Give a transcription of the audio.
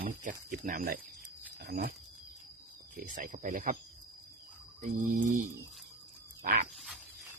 มันจะเก็บน้ำได้ นะครับนะ โอเคใส่เข้าไปเลยครับ นี่ ปาบ